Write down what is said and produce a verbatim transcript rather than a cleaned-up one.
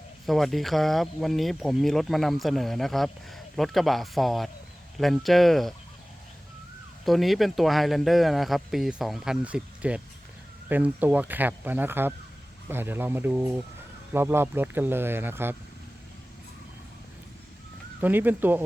สวัสดีครับ วันนี้ผมมีรถมานำเสนอนะครับ รถกระบะ Ford Ranger ตัวนี้เป็นตัว Highlander นะครับ ปี สองพันสิบเจ็ด เป็นตัว cab นะครับ เดี๋ยวเรามาดู รอบๆรถกันเลยนะครับ ตัวนี้เป็นตัว